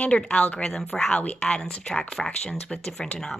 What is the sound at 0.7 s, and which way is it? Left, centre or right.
Speech, centre.